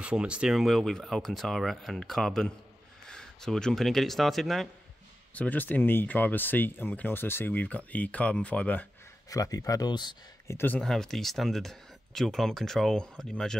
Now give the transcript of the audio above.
Performance steering wheel with Alcantara and carbon. So we'll jump in and get it started now. So we're just in the driver's seat, and we can also see we've got the carbon fibre flappy paddles. It doesn't have the standard dual climate control. I'd imagine.